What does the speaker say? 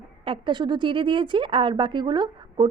একটা শুধু চিড়ে দিয়েছি আর বাকিগুলো।